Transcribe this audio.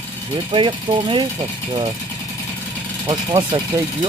Je vais pas y retourner parce que franchement ça caille dur.